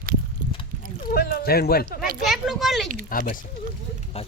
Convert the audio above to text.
જૈન બોલ. થેપલું કોણ લઈ ગયું? હા, બસ. હા.